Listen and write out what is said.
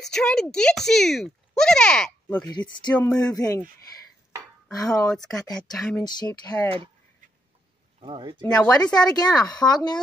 It's trying to get you. Look at that. Look at it. It's still moving. Oh, it's got that diamond-shaped head. All right. Now, what is that again? A hognose?